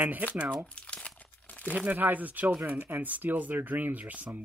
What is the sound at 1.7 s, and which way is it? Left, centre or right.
Speech, right.